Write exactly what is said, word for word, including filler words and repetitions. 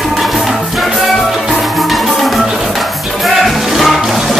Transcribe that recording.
(no speech)